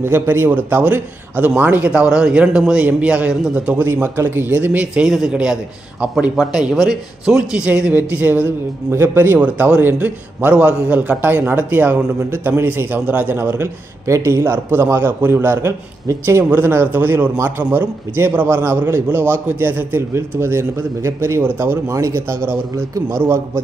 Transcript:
மிகப்பெரிய ஒரு தவறு. அது மாணிக்க தாகூர் 2 முறை எம்பியாக இருந்து அந்த தொகுதி மக்களுக்கு எதுவுமே செய்தது கிடையாது. அப்படிப்பட்ட இவர் சூழ்ச்சி செய்து வெற்றி செய்வது மிகப்பெரிய ஒரு தவறு என்று மறுவாக்குகள் கட்டாயம் நடத்தியாக வேண்டும் என்று தமிழிசை சவுந்தரராஜன் அவர்கள் பேட்டியில் அற்புதமாக கூறியுள்ளார்கள். நிச்சயம் விருதுநகர் தொகுதியில் ஒரு மாற்றம் வரும். விஜயபிரபாகரன் அவர்கள் இவ்வளவு வாக்கு வித்தியாசத்தில் வீழ்த்துவது என்பது மிகப்பெரிய ஒரு தவறு. மாணிக்க தாகூர் அவர்களுக்கு மறுவாக்குப்பதிவு.